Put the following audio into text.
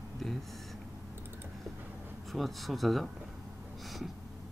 This. شو هاد الصوت هذا؟